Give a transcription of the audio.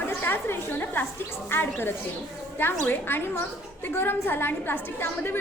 त्याच रेशिओने plastics add करत गेलो त्यामुळे आणि मग ते गरम झालं आणि प्लास्टिक त्यामध्ये.